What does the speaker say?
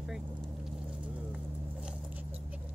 Free.